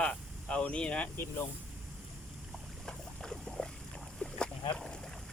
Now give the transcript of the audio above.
เอานี่นะจิ้มลง นะครับ